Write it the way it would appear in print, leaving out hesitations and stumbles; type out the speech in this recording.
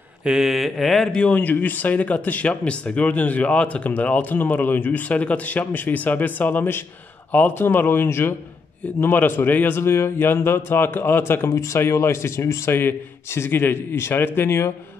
Eğer bir oyuncu 3 sayılık atış yapmışsa, gördüğünüz gibi A takımdan 6 numaralı oyuncu 3 sayılık atış yapmış ve isabet sağlamış. 6 numaralı oyuncu numarası oraya yazılıyor. Yanında A takımı 3 sayıya ulaştığı için 3 sayı çizgiyle işaretleniyor.